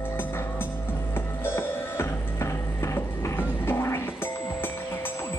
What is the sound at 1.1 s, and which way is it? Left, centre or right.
Music, left.